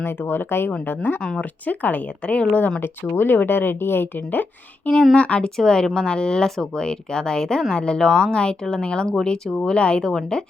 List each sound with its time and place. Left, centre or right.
0.2 s speech: left
2.8 s speech: left
5.1 s speech: left
5.5 s speech: centre